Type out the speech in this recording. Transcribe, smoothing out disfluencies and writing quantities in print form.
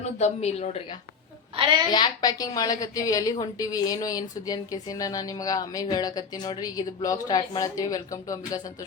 ದಮ್ ಇಲ್ಲ ನೋಡ್ರಿ ಈಗ. ಯಾಕೆ ಪ್ಯಾಕಿಂಗ್ ಮಾಡಕತ್ತೀವಿ, ಎಲ್ಲಿ ಹೊಂಟಿವಿ, ಏನು ಏನ್ ಸುದ್ದಿ ಅಂತ ಕೇಸಿಂದ ನಾನು ನಿಮ್ಗೆ ಆಮೇಲೆ ಹೇಳಕತ್ತೀನಿ ನೋಡ್ರಿ. ಈಗ ಇದು blog start ಮಾಡತ್ತೀವಿ. Welcome to Ambika Santosh.